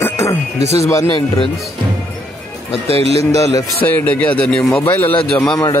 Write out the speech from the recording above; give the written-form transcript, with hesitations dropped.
This is one entrance. ಮತ್ತು ಇಲ್ಲಿಂದ left ಸೈಡಿಗೆ ಅದೇ ನೀವು ಮೊಬೈಲ್ ಎಲ್ಲ ಜಮಾ ಮಾಡೋ.